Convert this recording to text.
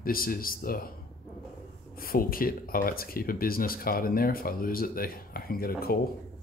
This is the full kit. I like to keep a business card in there. If I lose it, I can get a call.